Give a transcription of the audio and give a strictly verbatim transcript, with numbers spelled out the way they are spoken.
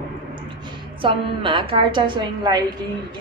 Some uh, cards are showing like.